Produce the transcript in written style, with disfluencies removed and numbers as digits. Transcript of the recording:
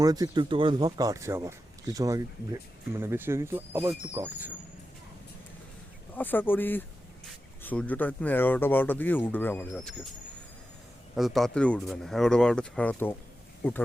মনে হচ্ছে একটু একটু করে ধোঁয়া কাটছে, আবার কিছু আগে মানে বেশি হয়ে গেছিলো, আবার একটু কাটছে। আশা করি সূর্যটা 11টা 12টার দিকে উঠবে আমাদের আজকে, এত তাড়াতাড়ি উঠবে না, 11টা 12টা ছাড়া তো উঠার।